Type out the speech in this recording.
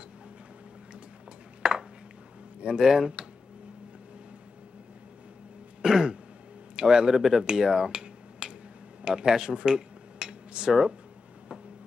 And then I'll add a little bit of the passion fruit syrup.